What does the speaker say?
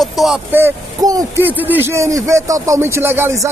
Motor AP com kit de GNV totalmente legalizado.